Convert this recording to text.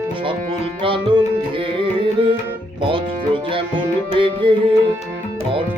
সকল কানন ঘেরে বজ্র যেমন বেগে।